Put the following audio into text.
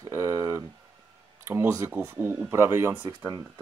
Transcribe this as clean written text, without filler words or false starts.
muzyków uprawiających ten